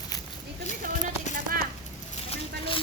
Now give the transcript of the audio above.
Dito mi sa una tiglaba. Kanang balon.